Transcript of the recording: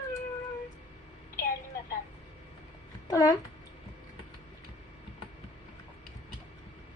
Geldim efendim. Tamam.